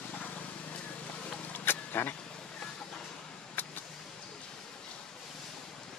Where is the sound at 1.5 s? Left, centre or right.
Left.